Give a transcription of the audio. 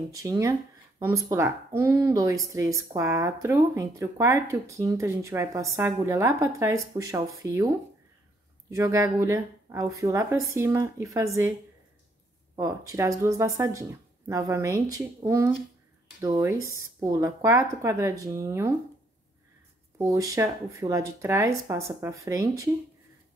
Correntinha. Vamos pular 1, 2, 3, 4. Entre o quarto e o quinto, a gente vai passar a agulha lá pra trás, puxar o fio, jogar a agulha, o fio lá pra cima e fazer, ó, tirar as duas laçadinhas. Novamente, 1, 2, pula 4 quadradinho, puxa o fio lá de trás, passa pra frente.